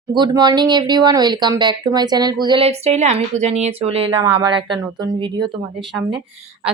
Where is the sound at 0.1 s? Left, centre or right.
Centre.